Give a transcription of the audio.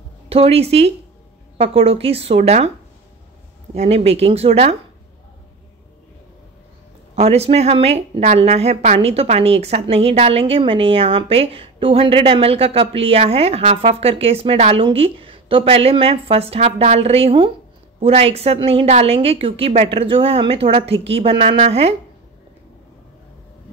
थोड़ी सी पकौड़ों की सोडा यानी बेकिंग सोडा, और इसमें हमें डालना है पानी। तो पानी एक साथ नहीं डालेंगे। मैंने यहाँ पे 200 ml का कप लिया है, हाफ हाफ करके इसमें डालूंगी। तो पहले मैं फर्स्ट हाफ डाल रही हूँ, पूरा एक साथ नहीं डालेंगे क्योंकि बैटर जो है हमें थोड़ा थिक ही बनाना है।